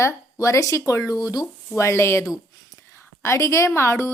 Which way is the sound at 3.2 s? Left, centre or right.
Left.